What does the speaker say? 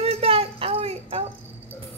Back. Owie, ow.